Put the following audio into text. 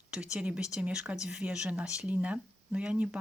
Czy chcielibyście mieszkać w wieży na ślinę? No ja nie.